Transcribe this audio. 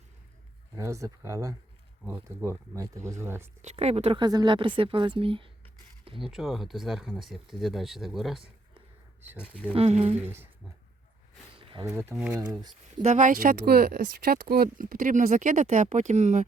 Раз запхала. О, того, має того залазити. Чекай, бо трохи земля присипалась мені. Та нічого, то зверху насип, ти йди далі так раз. Все, туди дивись. Але в тому Давай спочатку потрібно закидати, а потім.